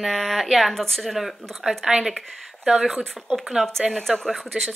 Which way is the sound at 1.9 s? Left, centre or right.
Centre.